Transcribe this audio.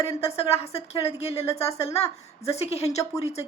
तर सगळं हसत खेळत गेलेलंच असेल ना, जसे की ह्यांच्या पुरीचं.